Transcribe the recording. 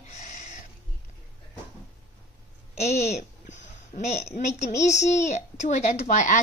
Make them easy to identify.